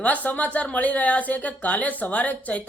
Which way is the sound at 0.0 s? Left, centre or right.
Left.